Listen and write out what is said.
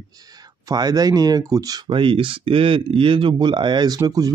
फ़ायदा ही नहीं है कुछ भाई। ये जो बुल आया है इसमें कुछ।